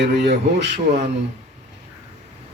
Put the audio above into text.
యెహోషువను.